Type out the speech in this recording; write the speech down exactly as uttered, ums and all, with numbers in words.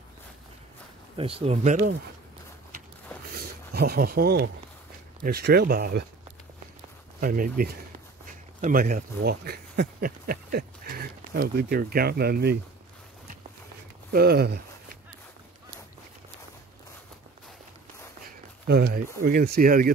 Nice little meadow. Oh, there's Trail Bob. I may be, I might have to walk. I don't think they were counting on me. Uh, all right, we're gonna see how to get.